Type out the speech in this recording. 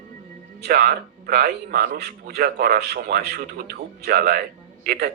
4. প্রায়ই মানুষ পূজা করার সময় শুধু ধূপ জ্বালায়, এটা।